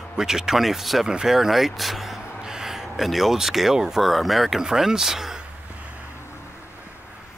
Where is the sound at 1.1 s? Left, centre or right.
Centre.